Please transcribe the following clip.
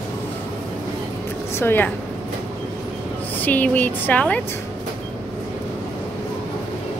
So yeah, seaweed salad.